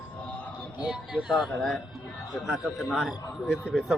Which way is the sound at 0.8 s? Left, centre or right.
Centre.